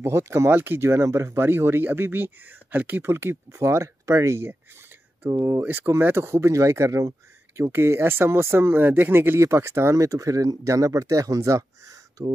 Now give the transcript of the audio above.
बहुत कमाल की जो है ना बर्फ़बारी हो रही है, अभी भी हल्की फुल्की फुहार पड़ रही है। तो इसको मैं तो खूब इंजॉय कर रहा हूँ, क्योंकि ऐसा मौसम देखने के लिए पाकिस्तान में तो फिर जाना पड़ता है हुंजा। तो।